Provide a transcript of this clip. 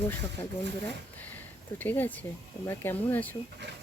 সকাল বন্ধুরা। তো ঠিক আছে, তোমরা কেমন আছো?